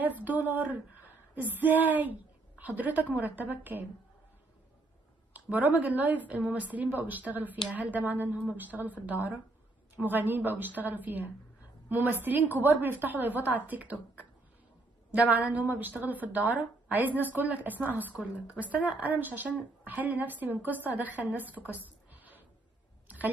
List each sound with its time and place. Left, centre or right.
0.0 s female singing: right
5.3 s a woman's voice: right
15.1 s a woman's voice: right
23.1 s a sound: right